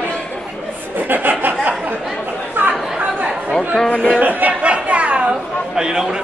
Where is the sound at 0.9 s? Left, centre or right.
Right.